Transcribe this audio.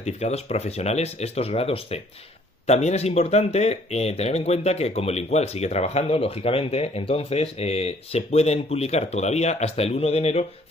Certificados profesionales, estos grados C. También es importante tener en cuenta que como el INCUAL sigue trabajando, lógicamente, entonces se pueden publicar todavía hasta el 1 de enero.